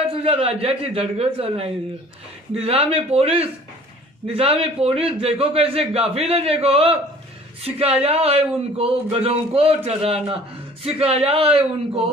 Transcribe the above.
तुझ्या राज्याची धडगत नाही. निजामी पोलीस, निजामी पोलीस देखो कैसे गाफिल है देखो, सिखाया है उनको गधों को चराना, सिखाया है उनको.